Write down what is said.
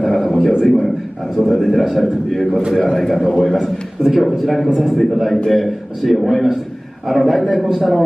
々も今日随分外に出てらっしゃるということではないかと思います。そして今日こちらに来させていただいて私思いました。大体こうした。